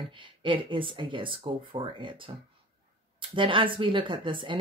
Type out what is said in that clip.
It is a yes, go for it. Then as we look at this